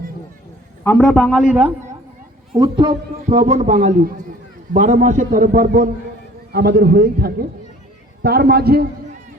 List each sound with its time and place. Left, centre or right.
0.9 s a man's voice: centre
2.5 s a man's voice: right